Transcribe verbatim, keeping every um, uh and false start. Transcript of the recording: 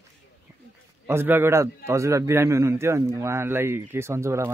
हजुरबाको एउटा हजुरबा बिरामी हुनुहुन्थ्यो, अनि उहाँलाई केही सन्चो होला।